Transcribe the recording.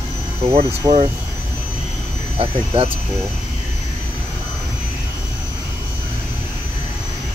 For what it's worth, I think that's cool.